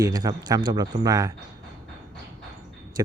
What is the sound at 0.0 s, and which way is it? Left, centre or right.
Speech, centre.